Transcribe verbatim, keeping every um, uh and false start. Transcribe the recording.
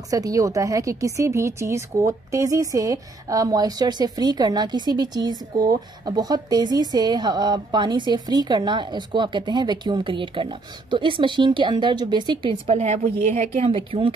मकसद ये होता है कि किसी भी चीज़ को तेज़ी से मॉइस्चर से फ्री करना, किसी भी चीज़ को बहुत तेज़ी से पानी से फ्री करना, इसको आप कहते हैं वैक्यूम क्रिएट करना। तो इस मशीन के अंदर जो बेसिक प्रिंसिपल है वो ये है कि हम वैक्यूम।